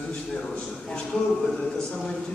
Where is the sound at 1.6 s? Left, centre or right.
Centre.